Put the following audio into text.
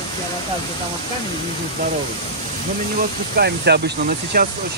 Локация там вот камень внизу здоровый. Мы на него спускаемся обычно, но сейчас очень